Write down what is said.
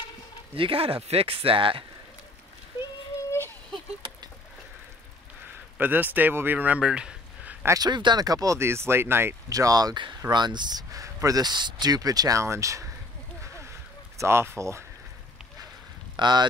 You got to fix that. But this day will be remembered. Actually, we've done a couple of these late night jog runs for this stupid challenge. It's awful.